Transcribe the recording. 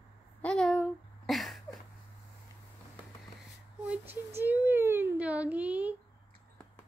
Hello. What you doing, doggy?